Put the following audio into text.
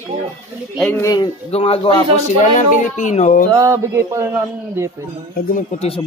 Ayun, ngayon, gumagawa po sila ng Pilipino. Sa bigay pala ng DepEd. May puti sa.